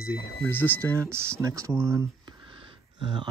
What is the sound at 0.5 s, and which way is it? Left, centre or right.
Speech, centre.